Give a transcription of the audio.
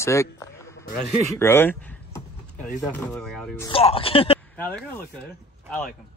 Sick. Ready? Really? Yeah, these definitely look like Audi wheels. Fuck! Now they're going to look good. I like them.